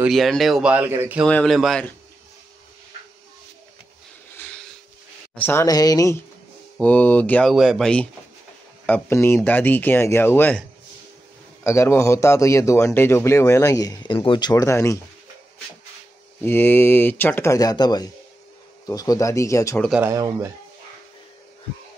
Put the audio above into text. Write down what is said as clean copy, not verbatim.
और ये अंडे उबाल के रखे हुए हैं हमने बाहर। आसान है ही नहीं, वो गया हुआ है भाई अपनी दादी के यहाँ गया हुआ है। अगर वो होता तो ये दो अंडे जो उबले हुए हैं ना, ये इनको छोड़ता नहीं, ये चट कर जाता भाई। तो उसको दादी के यहाँ छोड़ कर आया हूँ मैं।